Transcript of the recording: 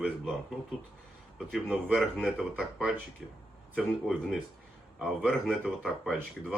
Весь бланк. Ну, тут потрібно вверх гнете отак пальчики. Це ой, вниз. А вверх гнете отак пальчики. Два.